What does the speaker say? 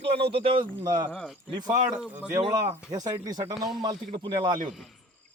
नव्हतं तेव्हा निफाड, देवळा ह्या साईडनी सटाणाहून माल तिकडे पुण्याला आले होते.